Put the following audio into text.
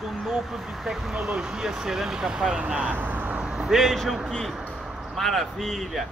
Do Núcleo de Tecnologia Cerâmica Paraná. Vejam que maravilha!